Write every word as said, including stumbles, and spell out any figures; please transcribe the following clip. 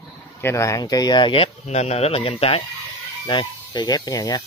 Cây này là hàng cây ghép nên rất là nhanh trái. Đây, cây ghép cả nhà nha.